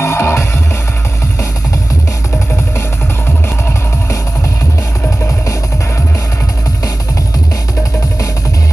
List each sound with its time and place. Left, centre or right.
0.0 s music: left